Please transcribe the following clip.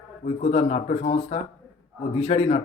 ঐক্যতান নাট্য সংস্থা ও দিশারি নাট্য।